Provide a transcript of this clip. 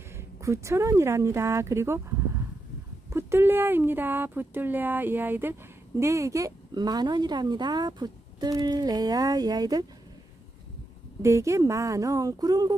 9,000원이랍니다. 그리고 부틀레아입니다. 부틀레아 이 아이들 4개 만원이랍니다. 부틀레아 이 아이들 4개 만원. 구름곡.